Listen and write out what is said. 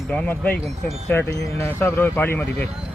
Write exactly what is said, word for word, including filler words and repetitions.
Don मत भाई set सब रोए पाली मत भाई।